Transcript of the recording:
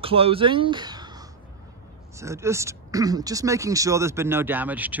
Closing. So just making sure there's been no damage to